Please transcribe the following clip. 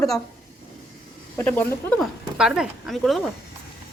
দাও, ওটা বন্ধ করে দেবো? পারবে? আমি করে দেবো।